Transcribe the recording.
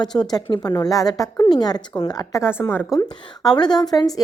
வச்சு ஒரு சட்னி பண்ணோம்ல, அதை டக்குன்னு நீங்கள் அரைச்சிக்கோங்க, அட்டகாசமாக இருக்கும். அவ்வளோதான் ஃப்ரெண்ட்ஸ்.